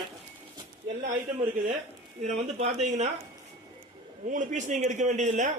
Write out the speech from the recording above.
எல்லா ஐட்டமும் இருக்குது. இதில் வந்து பார்த்தீங்கன்னா 3 பீஸ் நீங்கள் எடுக்க வேண்டியதில்லை.